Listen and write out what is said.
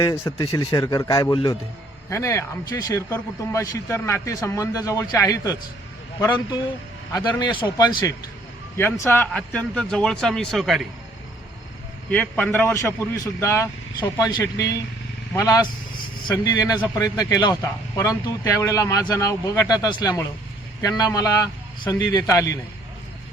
सत्यशील शेरकर काय बोलले होते? नाही नाही, आमचे शेरकर कुटुंबाशी तर नातेसंबंध जवळचे आहेतच, परंतु आदरणीय सोपान शेठ यांचा अत्यंत जवळचा मी सहकारी. एक 15 वर्षापूर्वी सुद्धा सोपान शेठनी मला संधी देण्याचा प्रयत्न केला होता, परंतु त्यावेळेला माझं नाव बगटात असल्यामुळं त्यांना मला संधी देता आली नाही.